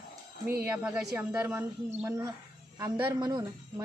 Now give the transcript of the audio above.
मी या भागाची आमदार म्हणून.